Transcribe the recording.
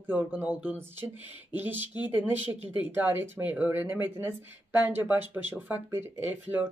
Yorgun olduğunuz için ilişkiyi de ne şekilde idare etmeyi öğrenemediniz. Bence baş başa ufak bir flört.